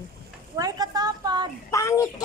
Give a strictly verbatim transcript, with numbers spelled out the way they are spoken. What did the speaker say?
Way katapad. Pangit.